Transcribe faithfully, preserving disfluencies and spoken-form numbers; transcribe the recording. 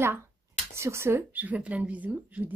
Là, sur ce, je vous fais plein de bisous. Je vous dis